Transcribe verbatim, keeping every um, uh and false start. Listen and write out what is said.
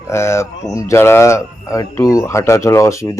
যারা একটু হাঁটা চলা অসুবিধা।